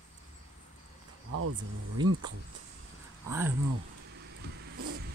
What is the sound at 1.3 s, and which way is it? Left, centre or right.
Speech, right.